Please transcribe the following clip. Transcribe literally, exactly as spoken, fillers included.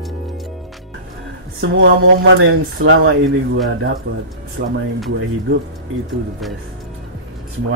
Semua momen yang selama ini gue dapet, selama yang gue hidup itu the best. Semua.